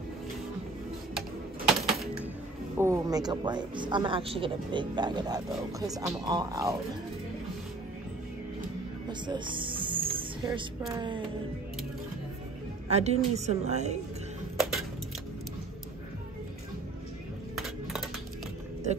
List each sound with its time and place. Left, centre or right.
1.7 s typewriter: centre
2.8 s a woman's voice: centre
9.2 s music: centre
10.8 s a woman's voice: centre
12.9 s a woman's voice: right